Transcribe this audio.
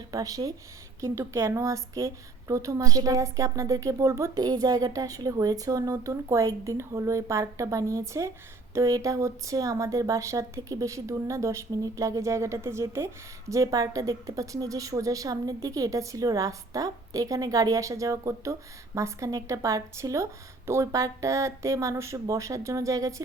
পাশেই। কিন্তু কেন আজকে প্রথম আসলে আজকে আপনাদেরকে বলবো। তো এই জায়গাটা আসলে হয়েছেও নতুন, কয়েকদিন হলো এই পার্কটা বানিয়েছে। তো এটা হচ্ছে আমাদের বাসার থেকে বেশি দূর না, 10 মিনিট লাগে জায়গাটাতে যেতে। যে পার্কটা দেখতে পাচ্ছেন এই যে সোজা সামনের দিকে, এটা ছিল রাস্তা। তো এখানে গাড়ি আসা যাওয়া করতো, মাঝখানে একটা পার্ক ছিল। তো ওই পার্কটাতে মানুষ বসার জন্য জায়গা ছিল।